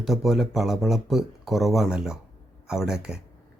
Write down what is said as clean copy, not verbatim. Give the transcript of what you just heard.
പോലെ പളപളപ്പ് കുറവാണല്ലോ അവിടെയൊക്കെ.